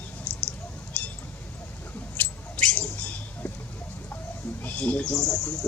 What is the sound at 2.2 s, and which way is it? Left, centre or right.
Squeak, left.